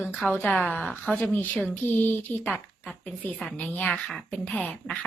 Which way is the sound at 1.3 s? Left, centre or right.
Left.